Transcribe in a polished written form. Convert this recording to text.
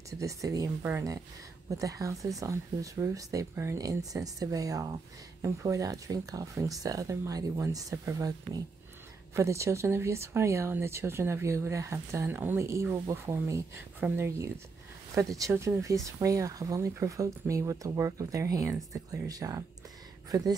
To the city and burn it, with the houses on whose roofs they burned incense to Baal, and poured out drink offerings to other mighty ones to provoke me. For the children of Yisrael and the children of Yehudah have done only evil before me from their youth. For the children of Israel have only provoked me with the work of their hands, declares Yah. For this